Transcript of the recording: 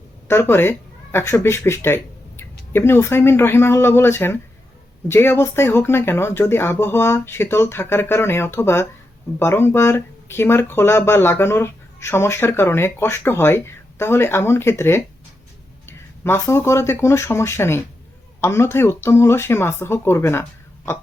তারপরে 120 পৃষ্ঠায় ইবনে উসাইমিন রহিমাহুল্লাহ বলেছেন, যেই অবস্থায় হোক না কেন, যদি আবহাওয়া শীতল থাকার কারণে অথবা বারংবার খিমার খোলা বা লাগানোর সমস্যার কারণে কষ্ট হয়, তাহলে এমন ক্ষেত্রে মাসহ করাতে কোনো সমস্যা নেই, অন্যথায় উত্তম হলো সে মাসহ করবে না।